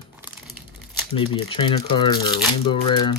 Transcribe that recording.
Maybe a trainer card or a rainbow rare.